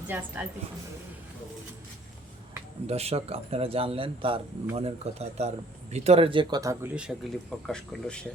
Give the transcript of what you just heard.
Just আর কিছু না। দর্শক, আপনারা জানলেন তার মনের কথা, তার ভিতরের যে কথাগুলি সেগুলি প্রকাশ করলো সে।